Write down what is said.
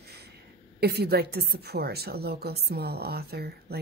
If you'd like to support a local small author like